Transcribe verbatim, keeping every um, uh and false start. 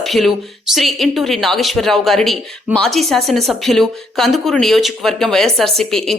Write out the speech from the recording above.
సభ్యులు శ్రీ ఇంటూరి నాగేశ్వరరావు గారిని మాజీ శాసనసభ్యులు, కందుకూరు నియోజకవర్గం వైఎస్ఆర్సీపీ.